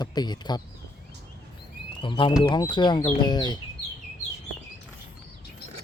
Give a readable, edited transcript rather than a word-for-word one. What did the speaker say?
Speed ครับ ผมพามาดูห้องเครื่องกันเลย